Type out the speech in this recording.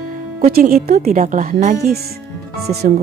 Kucing itu tidaklah najis. Sesungguhnya.